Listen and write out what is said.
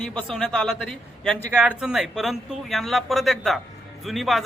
बसवण्यात आला तरी यांची काही अडचण नाही, परंतु यांना परत एकदा जुनी बाजार.